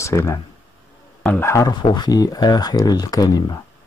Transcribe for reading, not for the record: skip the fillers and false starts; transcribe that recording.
الحرف في آخر الكلمة.